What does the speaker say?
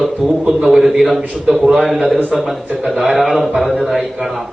തൂക്കുന്ന ഒരു ദിനം. വിശുദ്ധ ഖുർആനിൽ അതിനെ സംബന്ധിച്ചൊക്കെ ധാരാളം പറഞ്ഞതായി കാണാം.